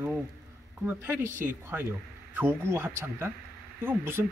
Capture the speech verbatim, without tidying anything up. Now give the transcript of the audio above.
그러면 parish choir, 교구 합창단? 이건 무슨